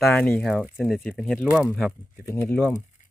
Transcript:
ตานี่ครับ ส่วนใหญ่สิเป็นเห็ดรวมครับ สิเป็นเห็ดรวม